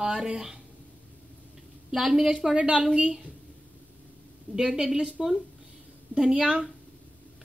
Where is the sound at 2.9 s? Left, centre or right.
Centre.